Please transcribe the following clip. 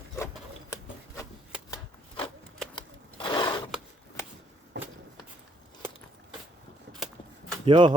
Ya.